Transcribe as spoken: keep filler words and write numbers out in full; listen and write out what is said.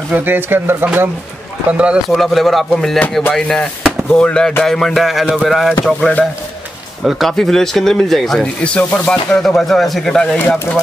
होती है। इसके अंदर कम से कम पंद्रह से सोलह फ्लेवर आपको मिल जाएंगे। वाइन है, गोल्ड है, डायमंड है, एलोवेरा है, चॉकलेट है, मतलब काफी फ्लेवर्स के अंदर मिल जाएंगे सर। हाँ जी, इससे ऊपर बात करें तो भाई साहब ऐसी किट आ जाएगी आपके पास।